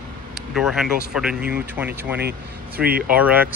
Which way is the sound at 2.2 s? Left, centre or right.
Right.